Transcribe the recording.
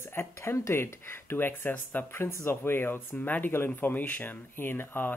Attempted to access the Princess of Wales medical information in a